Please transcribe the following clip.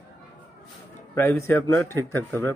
Privacy আপনার ঠিক থাকতে হবে।